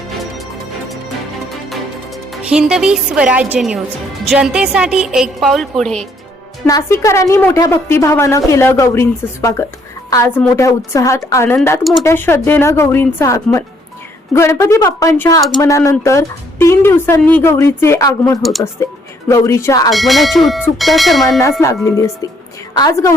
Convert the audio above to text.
Hindavi Swarajya news, जनतेसाठी एक पाऊल पुढे. नाशिककरांनी मोठ्या भक्तिभावानं केलं गौरींचं स्वागत. आज मोठ्या उत्साहात, आनंदात, मोठ्या श्रद्धेनं गौरींचं आगमन. गणपती बाप्पांच्या आगमनानंतर 3 दिवसांनी गौरीचे आगमन होत असते. गौरीच्या आगमनाची उत्सुकता सर्वांनाच लागलेली असते. आज.